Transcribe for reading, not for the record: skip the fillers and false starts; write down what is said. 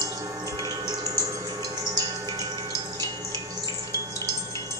(no speech)